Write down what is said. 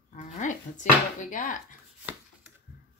All right, let's see what we got.